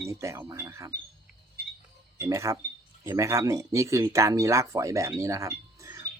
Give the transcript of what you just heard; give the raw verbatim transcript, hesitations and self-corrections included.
นี่แตกออกมานะครับ เห็นไหมครับ เห็นไหมครับนี่นี่คือการมีรากฝอยแบบนี้นะครับ